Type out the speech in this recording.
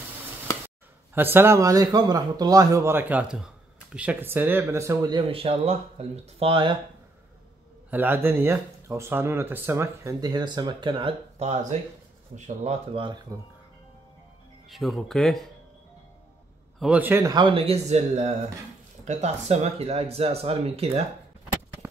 السلام عليكم ورحمة الله وبركاته. بشكل سريع بنسوي اليوم إن شاء الله المطفاية العدنية أو صانونة السمك. عندي هنا سمك كنعد طازج ما شاء الله تبارك الله، شوفوا كيف. أول شيء نحاول نجز قطع السمك إلى أجزاء أصغر من كذا.